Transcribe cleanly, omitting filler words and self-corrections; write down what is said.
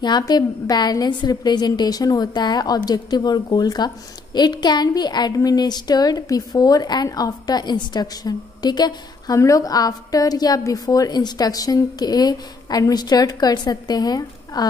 यहाँ पे balance representation होता है ऑब्जेक्टिव और गोल का। It can be administered before and after instruction. ठीक है, हम लोग आफ्टर या बिफोर इंस्ट्रक्शन के एडमिनिस्ट्रेट कर सकते हैं।